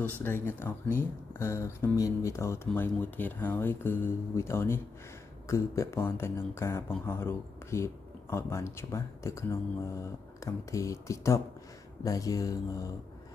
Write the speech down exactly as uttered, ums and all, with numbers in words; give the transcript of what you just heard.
សួស្តីអ្នកទាំងអស់គ្នាខ្ញុំមានវីដេអូថ្មីមួយទៀតហើយគឺវីដេអូនេះគឺពាក់ព័ន្ធទៅនឹងការបង្ហោះរូបភាពឲ្យបានច្បាស់ទៅក្នុងកម្មវិធី TikTok ដែលយើង។